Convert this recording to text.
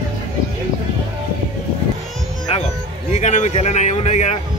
ఆగో నీకన్నా మీ చెల్లెనా ఏమున్నది కదా.